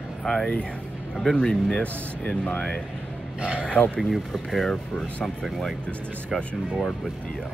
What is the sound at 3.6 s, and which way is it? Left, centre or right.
Speech, left.